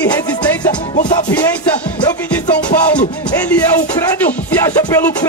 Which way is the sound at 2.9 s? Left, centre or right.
Centre.